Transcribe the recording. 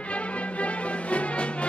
(no speech)